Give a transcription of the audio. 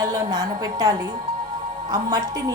నానబెట్టాలి. ఆ మట్టిని.